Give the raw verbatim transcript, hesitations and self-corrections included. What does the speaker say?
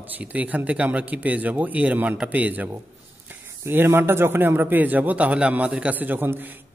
তো এখান থেকে আমরা কি পেয়ে যাব? এ এর মানটা পেয়ে যাব। তো এর মানটা যখনই আমরা পেয়ে যাব, তাহলে আমাদের কাছে যখন